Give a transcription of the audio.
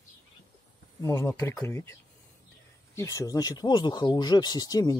Можно прикрыть. И все. Значит, воздуха уже в системе.